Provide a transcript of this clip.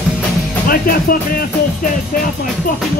Like that fucking asshole said, stay off my fucking.